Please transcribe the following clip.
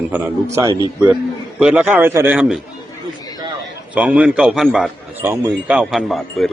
พะนะ ลูกชายบิ๊กเบิร์ด เปิดราคาไว้เท่าใดครับนี่ 29,000 บาท 29,000 บาท เปิด